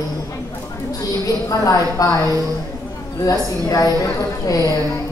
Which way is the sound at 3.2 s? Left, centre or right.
Left.